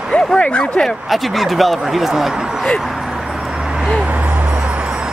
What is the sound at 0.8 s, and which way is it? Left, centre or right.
Speech, centre.